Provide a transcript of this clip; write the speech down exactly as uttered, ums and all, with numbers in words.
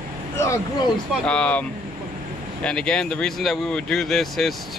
Oh, gross. Um, and again, the reason that we would do this is